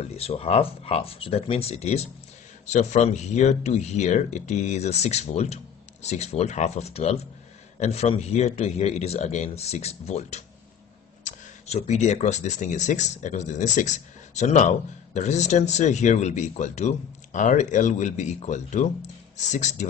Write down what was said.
So half, half. So that means it is, so from here to here it is a 6 volt, 6 volt, half of 12, and from here to here it is again 6 volt. So PD across this thing is 6, across this thing is 6. So now the resistance here will be equal to RL will be equal to 6 divided